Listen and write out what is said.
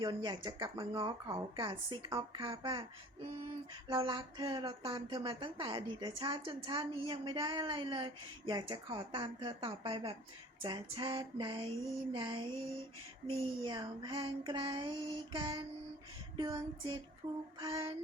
นอยากจะกลับมาง้อขอโอกาส Six of Cups อ่ะ เรารักเธอเราตามเธอมาตั้งแต่อดีตชาติจนชาตินี้ยังไม่ได้อะไรเลย อยากจะขอตามเธอต่อไปแบบจะชาติไหนไหน ไม่ยอมห่างไกลกัน ดวงจิตผูกพัน